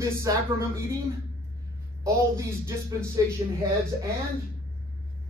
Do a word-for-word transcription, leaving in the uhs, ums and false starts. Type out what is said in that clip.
This sacrament meeting, all these dispensation heads and